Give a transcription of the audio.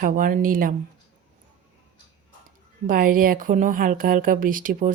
খাবার নিলাম। বাইরে এখনও হালকা হালকা বৃষ্টি পড়ছে।